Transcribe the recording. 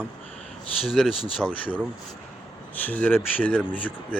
Sizler için çalışıyorum. Sizlere bir şeyler müzik ve